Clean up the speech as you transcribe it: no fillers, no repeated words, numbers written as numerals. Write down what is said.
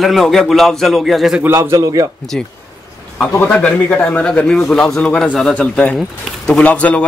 में हो गया गुलाब जल हो गया, जैसे गुलाब जल हो गया। जी। आपको पता है गर्मी का टाइम है ना, गर्मी में गुलाब जल वगैरह ज्यादा चलता है, तो गुलाब जल वगैरह।